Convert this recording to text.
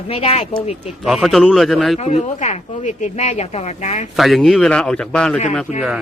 ไม่ได้โควิดติดแม่ อ๋อเขาจะรู้เลยใช่ไหม เขา คุณ รู้ค่ะโควิดติดแม่อย่าถอดนะ ใส่อย่างนี้เวลาออกจากบ้านเลยใช่ไหมคุณยาย